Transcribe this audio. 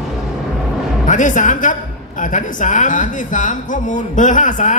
ฐานที่ 3 ครับฐานที่ 3 ฐานที่ 3ข้อมูล เบอร์53